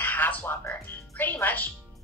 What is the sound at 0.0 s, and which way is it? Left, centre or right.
Music, left.